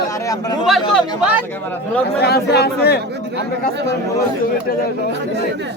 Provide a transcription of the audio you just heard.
Mobile কো mobile. আছে আছে। আমরা কাজ করেন।